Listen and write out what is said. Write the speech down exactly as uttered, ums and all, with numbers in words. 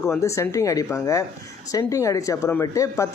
வந்து சென்ட்ரிங் அடிப்பாங்க. சென்ட்ரிங் அடித்த அப்புறமேட்டு பத்து.